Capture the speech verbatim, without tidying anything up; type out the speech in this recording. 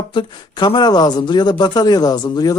Yaptık. Kamera lazımdır ya da batarya lazımdır ya da.